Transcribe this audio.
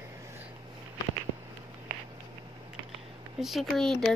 Basically,